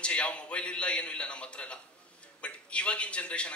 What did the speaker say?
ಮುಂಚೆ ಯಾವ ಮೊಬೈಲ್ ಇಲ್ಲ, ಏನು ಇಲ್ಲ ನಮ್ಮ ಹತ್ರ ಎಲ್ಲ. ಬಟ್ ಇವಾಗಿನ ಜನ್ರೇಷನ್.